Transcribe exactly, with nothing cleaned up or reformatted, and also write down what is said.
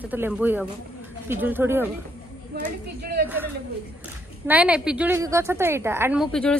ତ ଲେମ୍ବୁ ହିଁ ହବ, ପିଜୁଳି ଥୋଡ଼ି ହବ। ନାଇଁ ନାଇଁ, ପିଜୁଳି ଗଛ ତ ଏଇଟା। ଆଣ୍ଡ ମୁଁ ପିଜୁଳି।